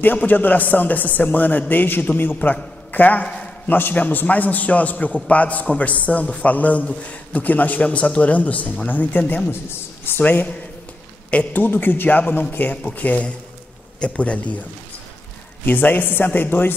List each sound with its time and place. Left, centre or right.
0.3 s a man's voice: left
9.5 s speech: left
10.2 s a man's voice: left
11.6 s a man's voice: left
15.6 s a man's voice: left